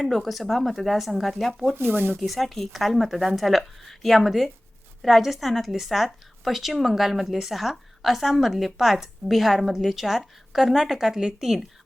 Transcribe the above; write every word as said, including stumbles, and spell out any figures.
लोकसभा मतदारसंघातल्या पोटनिवडणुकीसाठी काल मतदान झालं. यामध्ये राजस्थानातले सात, पश्चिम बंगालमधले सहा, आसाममधले पाच, बिहारमधले चार, कर्नाटकातले तीन.